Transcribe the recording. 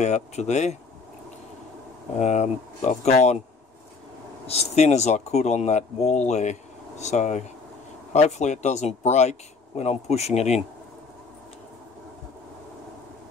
Out to there. I've gone as thin as I could on that wall there, so hopefully it doesn't break when I'm pushing it in.